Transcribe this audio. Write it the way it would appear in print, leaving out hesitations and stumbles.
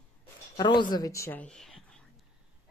Розовый чай.